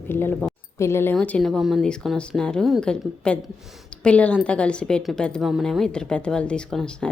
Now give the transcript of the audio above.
పిల్లలేమో చిన్న బొమ్మను తీసుకొని వస్తున్నారు. ఇంకా పెద్ద పిల్లలంతా కలిసి పెట్టిన పెద్ద బొమ్మనేమో ఇద్దరు పెద్దవాళ్ళు తీసుకొని వస్తున్నారు.